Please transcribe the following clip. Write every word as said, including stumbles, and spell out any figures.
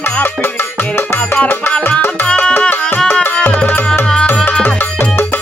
না, পীড়িতের বাজার বালা না।